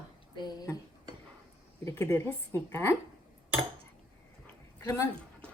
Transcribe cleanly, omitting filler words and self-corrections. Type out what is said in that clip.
네. 이렇게 늘 했으니까. 자, 그러면.